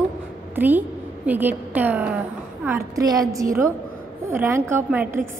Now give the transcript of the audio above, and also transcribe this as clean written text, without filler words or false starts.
3, we get R3 as 0. Rank of matrix.